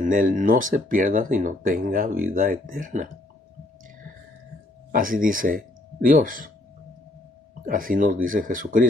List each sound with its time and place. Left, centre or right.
0.0 s speech: right
4.9 s speech: right
7.6 s speech: right